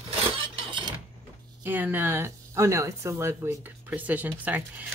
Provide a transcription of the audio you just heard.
And, oh no, it's a Ludwig Precision, sorry.